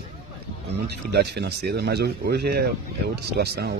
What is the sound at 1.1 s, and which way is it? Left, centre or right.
A man's voice, right.